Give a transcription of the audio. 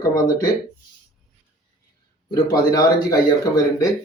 വന്നിട്ട് ഒരു 16 ഇഞ്ച് കയ്യിറക്കം വരുന്നുണ്ട്.